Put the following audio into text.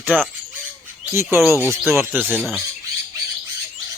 এটা কি করব বুঝতে পারতেছি না।